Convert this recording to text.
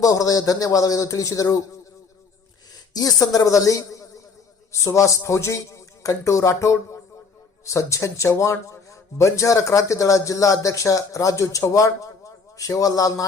ಹೃದಯ ಧನ್ಯವಾದವೆಂದು ತಿಳಿಸಿದರು. ಈ ಸಂದರ್ಭದಲ್ಲಿ ಸುಭಾಷ್ ಫೌಜಿ, ಕಂಟು ರಾಠೋಡ್, ಸಜ್ಜನ್ ಚವ್ಹಾಣ್, ಬಂಜಾರ ಕ್ರಾಂತಿ ದಳ ಜಿಲ್ಲಾ ಅಧ್ಯಕ್ಷ ರಾಜು ಚವ್ಹಾಣ್, ಶಿವಲಾಲ್.